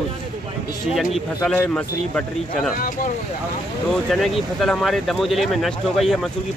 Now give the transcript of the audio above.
इस सीजन की फसल है मसूरी, बटरी, चना। तो चने की फसल हमारे दमोह जिले में नष्ट हो गई है, मसूर की।